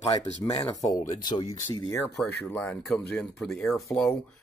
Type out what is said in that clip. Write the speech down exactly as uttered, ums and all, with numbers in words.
Pipe is manifolded, so you can see the air pressure line comes in for the airflow.